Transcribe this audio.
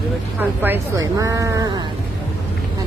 โคมไฟสวยมาก